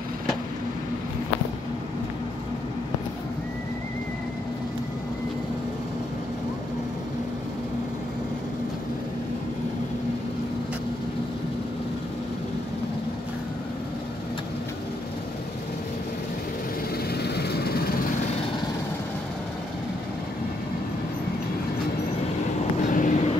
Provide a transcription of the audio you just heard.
(no speech)